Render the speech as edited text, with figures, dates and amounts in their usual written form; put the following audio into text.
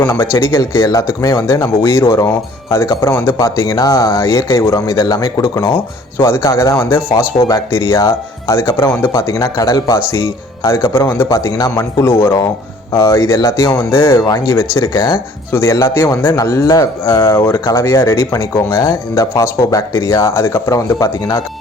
நம்ம செடிகளுக்கு எல்லாத்துக்குமே வந்து நம்ம உயிர் உரம், அதுக்கப்புறம் வந்து பார்த்திங்கன்னா இயற்கை உரம், இதெல்லாமே கொடுக்கணும். ஸோ அதுக்காக தான் வந்து பாஸ்போ பாக்டீரியா, அதுக்கப்புறம் வந்து பார்த்திங்கன்னா கடல் பாசி, அதுக்கப்புறம் வந்து பார்த்திங்கன்னா மண்புழு உரம், இது எல்லாத்தையும் வந்து வாங்கி வச்சுருக்கேன். ஸோ இது எல்லாத்தையும் வந்து நல்ல ஒரு கலவையாக ரெடி பண்ணிக்கோங்க. இந்த பாஸ்போ பாக்டீரியா, அதுக்கப்புறம் வந்து பார்த்திங்கன்னா.